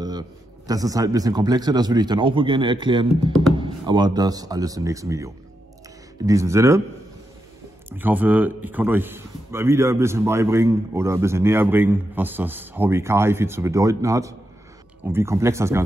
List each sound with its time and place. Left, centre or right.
0.7 s a man's voice: centre
8.0 s a man's voice: centre